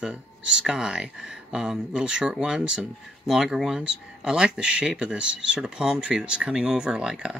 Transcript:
the sky. Little short ones and longer ones. I like the shape of this sort of palm tree that's coming over like a